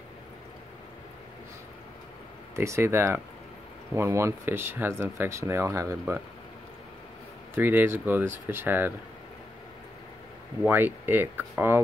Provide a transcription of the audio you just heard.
They say that when one fish has the infection, they all have it, but 3 days ago this fish had white ick all